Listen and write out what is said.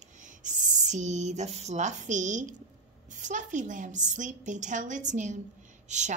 See the fluffy, fluffy lamb sleeping till it's noon.